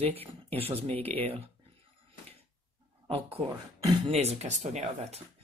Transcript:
És az még él. Akkor nézzük ezt a nyelvet.